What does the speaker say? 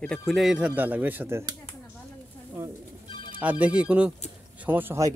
এটা খুলে এটা দেওয়া লাগবে এর সাথে। আর দেখি কোনো সমস্যা হয়।